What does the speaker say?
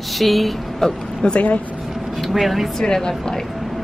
She, oh, you want to say hi? Wait, let me see what I look like.